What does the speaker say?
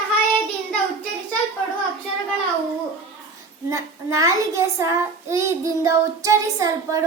ಸಹಾಯದಿಂದ ಉಚ್ಚರಿಸಲ್ಪಡುವ ಅಕ್ಷರಗಳಾವುವು? ನಾಲಿಗೆ ಸಹಾಯದಿಂದ ಉಚ್ಚರಿಸಲ್ಪಡುವ.